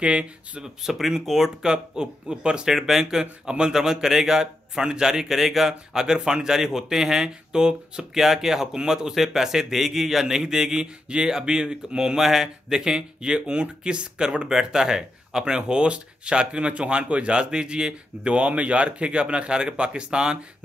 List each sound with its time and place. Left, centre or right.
0.0 s speech: right
0.8 s a man's voice: centre
2.7 s a man's voice: centre
12.2 s speech: centre
18.3 s speech: right